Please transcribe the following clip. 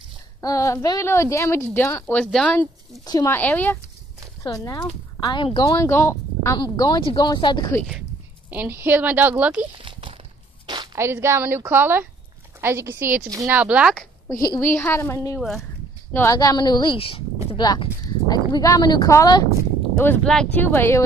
Very little damage was done to my area. So now I'm going to go inside the creek. And here's my dog Lucky. I just got him a new collar. As you can see, it's now black. We had him a new, no, I got him a new leash. It's black. We got him a new collar. It was black too, but it was.